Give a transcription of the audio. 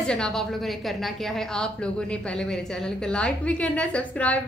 जनाब आप लोगों ने करना क्या है, आप लोगों ने पहले मेरे चैनल को लाइक भी करना है, सब्सक्राइब।